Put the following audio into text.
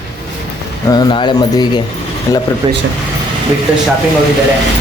ನಾಳೆ ಮದುವೆಗೆ ಎಲ್ಲ ಪ್ರಿಪ್ರೇಷನ್ ಬಿಟ್ಟು ಶಾಪಿಂಗ್ ಹೋಗಿದ್ದಾರೆ.